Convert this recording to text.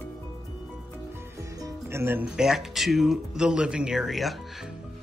And then back to the living area.